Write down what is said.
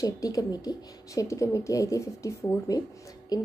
Shetty committee आई थी 54 में। इन।